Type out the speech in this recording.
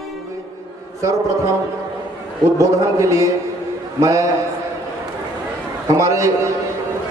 सर्वप्रथम उद्बोधन के लिए मैं हमारे।